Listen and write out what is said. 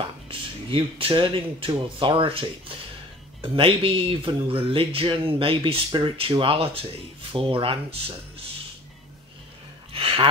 You turning to authority, maybe even religion, maybe spirituality for answers. How